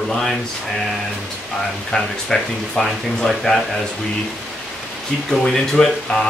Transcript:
Lines, and I'm kind of expecting to find things like that as we keep going into it.